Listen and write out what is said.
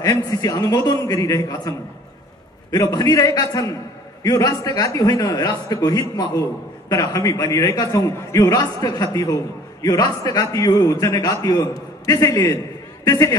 MCC अनुमोदन गरिरहेका छन् र भनिरहेका छन् यो राष्ट्रघाती होइन, राष्ट्रको हितमा हो। तर हामी भनिरहेका छौँ यो राष्ट्रघाती हो, यो राष्ट्रघाती हो, जनघाती हो। त्यसैले।